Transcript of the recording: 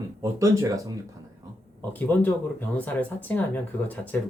어떤 죄가 성립하나요? 기본적으로 변호사를 사칭하면 그것 자체로